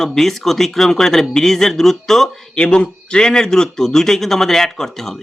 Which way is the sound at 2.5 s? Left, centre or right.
Left.